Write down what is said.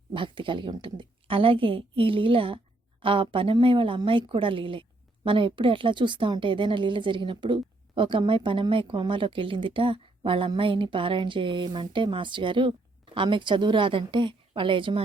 భక్తి కలిగి ఉంటుంది. అలాగే ఈ లీల ఆ పనమ్మాయి వాళ్ళ అమ్మాయికి కూడా లీలే. మనం ఎప్పుడు ఎట్లా చూస్తామంటే ఏదైనా లీల జరిగినప్పుడు ఒక అమ్మాయి పనమ్మాయి కోమాలోకి వెళ్ళిందిట, వాళ్ళ అమ్మాయిని పారాయణ చేయమంటే మాస్టర్ గారు ఆమెకు చదువు రాదంటే వాళ్ళ యజమాని.